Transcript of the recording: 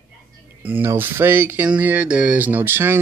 No fake in here. There is no Chinese.